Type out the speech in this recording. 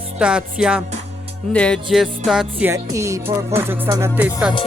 Stacja, gdzie stacja i pociąg stał na tej stacji.